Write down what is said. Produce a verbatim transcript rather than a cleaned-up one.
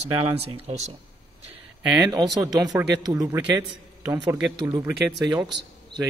Balancing also. And also don't forget to lubricate. Don't forget to lubricate the yokes. The